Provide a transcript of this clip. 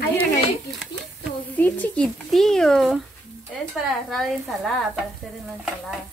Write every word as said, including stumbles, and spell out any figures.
Ay, chiquitito. Sí, chiquitillo. Es para agarrar ensalada, para hacer en la ensalada.